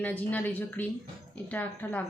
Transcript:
জিনার এই যে ক্রিম, এটা একটা।